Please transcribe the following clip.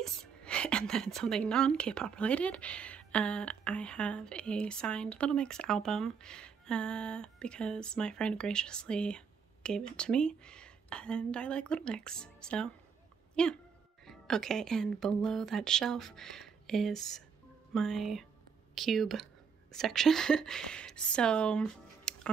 And then something non-K-pop related, I have a signed Little Mix album because my friend graciously gave it to me, and I like Little Mix, so yeah. Okay, and below that shelf is my cube section. So